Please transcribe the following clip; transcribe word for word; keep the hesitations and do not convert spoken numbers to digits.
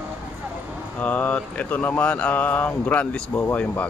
At ito naman ang Grand Lisboa, yung bago.